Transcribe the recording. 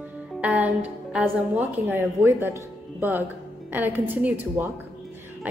And as I'm walking, I avoid that bug and I continue to walk. I